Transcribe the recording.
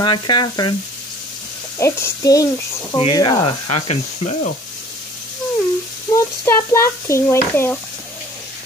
Hi, Catherine. It stinks. Yeah, I can smell. What's that black thing right there?